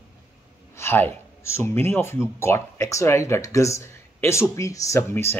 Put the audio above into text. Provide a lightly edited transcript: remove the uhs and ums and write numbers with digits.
Hi, so many of you got XRI Rutgers SOP submission.